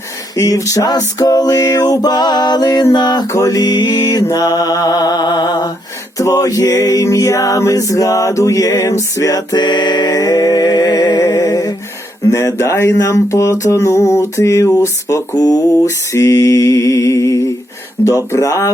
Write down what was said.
І в час, коли упали на коліна, Твоє ім'я ми згадуєм святе. Не дай нам потонути у спокусі, до.